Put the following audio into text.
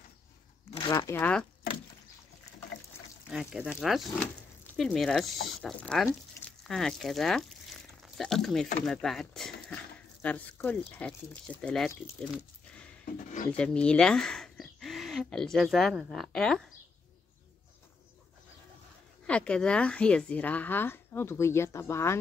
الرائعة. هكذا الرش بالمرش طبعا. هكذا سأكمل فيما بعد غرس كل هذه الشتلات الجميلة. الجزر الرائع. هكذا هي الزراعة عضوية طبعا.